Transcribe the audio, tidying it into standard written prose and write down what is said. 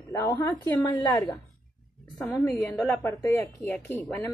La hoja aquí es más larga. Estamos midiendo la parte de aquí a aquí. Van a